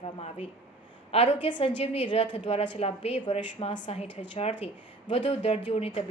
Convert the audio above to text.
કરવામાં આવી. આરોગ્ય સંજીવની રથ દ્વારા છેલ્લા 2 વર્ષમાં 60,000થી વધુ દર્દીઓની તબીબી.